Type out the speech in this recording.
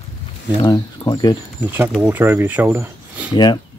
Yeah. So it's quite good. You chuck the water over your shoulder. Yeah.